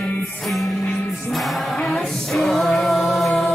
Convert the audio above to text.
Sings my soul.